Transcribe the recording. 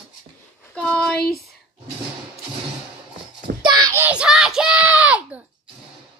Guys. That is hacking!